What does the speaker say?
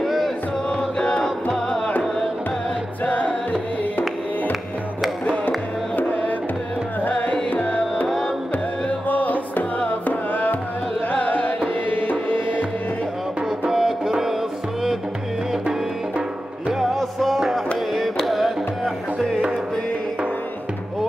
سوق الضاع المتاري، قلبي المحب مهيم بالمصطفى العالي. أبو بكر الصديق يا صاحب التحقيق.